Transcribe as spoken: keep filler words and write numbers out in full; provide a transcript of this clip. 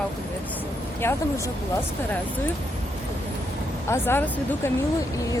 Дивитися. Я там вже була з Терезою. А зараз веду Камілу і.